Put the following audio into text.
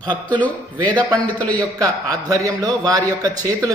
భక్తులు వేద పండితుల యొక్క ఆధ్వర్యంలో వారి యొక్క చేతుల